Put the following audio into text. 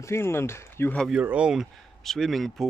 In Finland you have your own swimming pool.